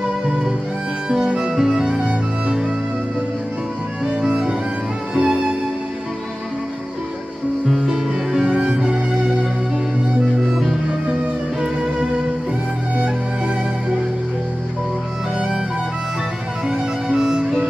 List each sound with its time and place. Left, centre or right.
0.3 s music: centre
4.0 s music: right
7.6 s music: centre
8.5 s music: right
10.5 s music: centre
12.0 s music: right
16.6 s music: centre